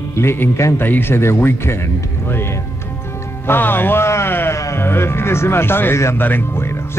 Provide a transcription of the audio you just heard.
Le encanta irse de weekend. Muy bien. Ah, bueno, el fin de semana está bien. Y soy de andar en cuero.